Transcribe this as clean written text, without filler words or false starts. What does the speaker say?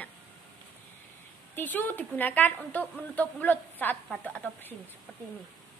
Tisu digunakan untuk menutup mulut saat batuk atau bersin seperti ini.